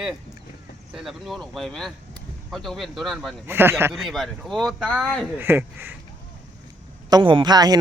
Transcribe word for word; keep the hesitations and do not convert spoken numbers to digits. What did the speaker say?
ใส่แล้วมันโยนออกไปไหมเขาจังเว้นตัวนั้นบัดนี้มันเหยียบตัวนี้บัดนี้โอ้ตาย ต้องห่มผ้าให้